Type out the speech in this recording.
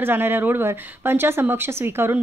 जाणाऱ्या रोडवर पंचासमक्ष स्वीकारून.